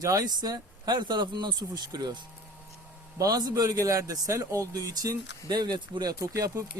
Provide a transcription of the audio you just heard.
Caizse her tarafından su fışkırıyor. Bazı bölgelerde sel olduğu için devlet buraya TOKİ yapıp.